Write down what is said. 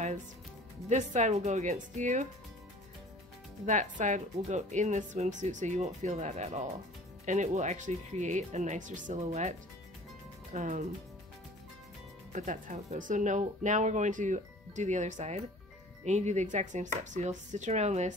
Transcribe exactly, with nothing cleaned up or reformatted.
This side will go against you. That side will go in the swimsuit, so you won't feel that at all. And it will actually create a nicer silhouette. Um, but that's how it goes. So no, now we're going to do the other side, and you do the exact same steps. So you'll stitch around this.